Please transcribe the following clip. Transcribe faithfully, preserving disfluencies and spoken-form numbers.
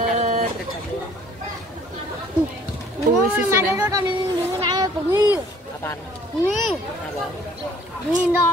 Wis sini. Apaan? Ini. Apa? Ini.